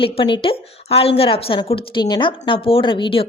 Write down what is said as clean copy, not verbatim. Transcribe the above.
Click பண்ணிவிட்டு ஆளுங்கிற ஆப்ஷனை கொடுத்துட்டிங்கன்னா நான் போடுற வீடியோ.